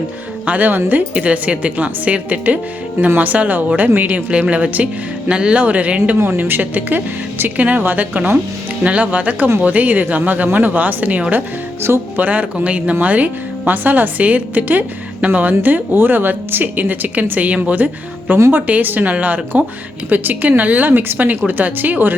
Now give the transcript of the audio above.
அதை வந்து இதில் சேர்த்துக்கலாம். சேர்த்துட்டு இந்த மசாலாவோட மீடியம் ஃப்ளேமில் வச்சு நல்லா ஒரு 2-3 நிமிஷத்துக்கு சிக்கனை வதக்கணும். நல்லா வதக்கும் போதே இது கம கமன்னு வாசனையோட சூப்பராக இருக்குங்க. இந்த மாதிரி மசாலா சேர்த்துட்டு நம்ம வந்து ஊற வச்சு இந்த சிக்கன் செய்யும்போது ரொம்ப டேஸ்ட்டு நல்லாயிருக்கும். இப்போ சிக்கன் நல்லா மிக்ஸ் பண்ணி கொடுத்தாச்சு. ஒரு